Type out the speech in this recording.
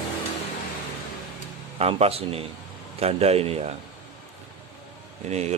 Kampas ini ganda ini ya. Ini.